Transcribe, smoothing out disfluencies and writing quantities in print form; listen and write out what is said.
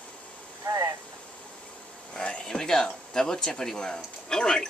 Alright, here we go. Double Jeopardy round. All right.